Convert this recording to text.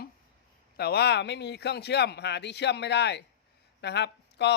แต่ว่าไม่มีเครื่องเชื่อมหาที่เชื่อมไม่ได้ นะครับ ก็